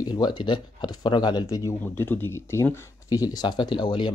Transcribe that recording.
الوقت ده هتتفرج على الفيديو مدته دقيقتين فيه الإسعافات الأولية.